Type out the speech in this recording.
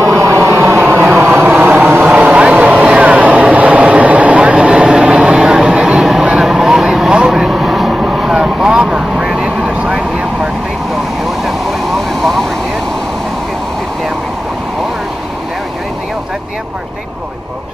Building came down. I was there in New York City when a fully loaded bomber ran into the side of the Empire State Building. You know what that fully loaded bomber did? It damaged those floors. It damaged anything else. That's the Empire State Building, folks.